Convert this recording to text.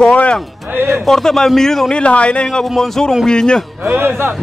Kooyan. Horta ma miiridu ni lahaynahin Abu Mansuurun wiinya.